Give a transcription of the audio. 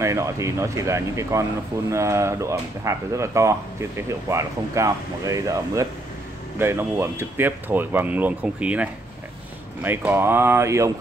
Này nọ thì nó chỉ là những cái con phun độ ẩm, cái hạt rất là to, chứ cái hiệu quả nó không cao mà gây ra ẩm ướt. Đây nó bù ẩm trực tiếp thổi bằng luồng không khí này. Máy có ion.